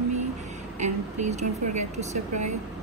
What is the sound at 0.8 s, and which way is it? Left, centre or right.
Speech, right.